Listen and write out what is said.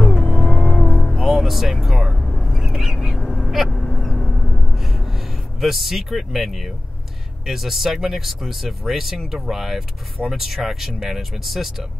All in the same car. The secret menu is a segment-exclusive racing-derived performance traction management system.